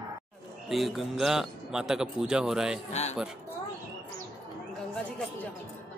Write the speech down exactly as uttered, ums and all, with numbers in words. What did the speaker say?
तो ये गंगा माता का पूजा हो रहा है यहाँ पर। गंगा जी का पूजा।